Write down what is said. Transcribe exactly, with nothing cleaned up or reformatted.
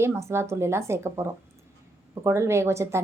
மசாலா தூள் எல்லாம் சேர்க்க போகிறோம். இப்போ குடல் வேக வச்ச தண்ணி.